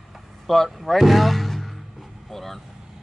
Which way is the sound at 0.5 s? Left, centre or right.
Centre.